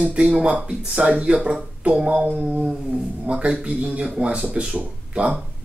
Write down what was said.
Sentei numa pizzaria para tomar uma caipirinha com essa pessoa, tá?